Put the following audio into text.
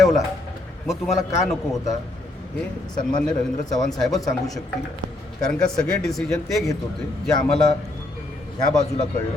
ठेवला, मग तुम्हाला का नको होता, हे सन्मान्य रवींद्र चव्हाण साहेबच सांगू शकतील, कारण का सगळे डिसिजन ते घेत होते, जे आम्हाला ह्या बाजूला कळलं.